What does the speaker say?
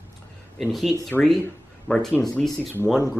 In Heat 3, Martins Licis won